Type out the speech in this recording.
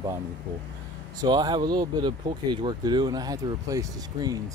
Bottom of the pool. So I have a little bit of pool cage work to do, and I had to replace the screens.